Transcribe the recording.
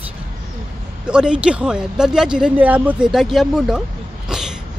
Ũrĩa ingĩhoya, na nĩanjĩre nĩ yamũthĩnagia mũno.